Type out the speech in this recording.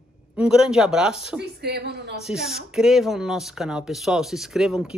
Um grande abraço. Se inscrevam no nosso canal. Se inscrevam no nosso canal, pessoal. Se inscrevam que